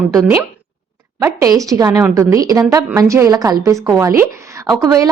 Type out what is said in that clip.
ఉంటుంది, బట్ టేస్టీగానే ఉంటుంది. ఇదంతా మంచిగా ఇలా కలిపేసుకోవాలి. ఒకవేళ